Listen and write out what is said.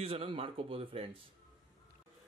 Use ಅನ್ನೋದು ಮಾಡ್ಕೋಬೋದು friends.